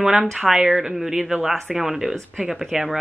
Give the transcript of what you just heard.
When I'm tired and moody, the last thing I want to do is pick up a camera.